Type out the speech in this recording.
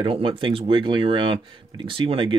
I don't want things wiggling around, but you can see when I get